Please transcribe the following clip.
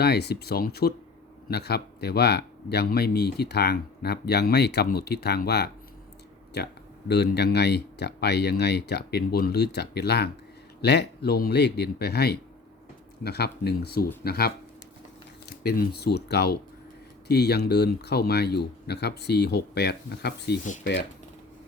ได้ 12 ชุดนะครับ แต่ว่ายังไม่มีทิศทางนะครับ ยังไม่กำหนดทิศทางว่า จะเดินยังไงจะไปยังไงจะเป็นบนหรือจะเป็นล่าง และลงเลขเด่นไปให้ นะครับ1สูตรนะครับ เป็นสูตรเก่า ที่ยังเดินเข้ามาอยู่นะครับ 468 นะครับ 468